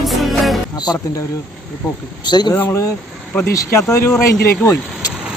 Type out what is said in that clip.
ആ പടത്തിന്റെ ഒരു പോക്ക്. ശരിക്കും നമ്മൾ പ്രതീക്ഷിക്കാത്ത ഒരു റേഞ്ചിലേക്ക് പോയി.